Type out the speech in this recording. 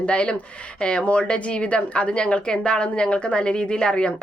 എന്തായാലും മോളുടെ ജീവിതം അത് ഞങ്ങൾക്ക് എന്താണെന്ന് ഞങ്ങൾക്ക് നല്ല രീതിയിൽ അറിയാം.